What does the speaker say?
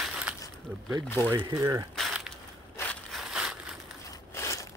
The big boy here.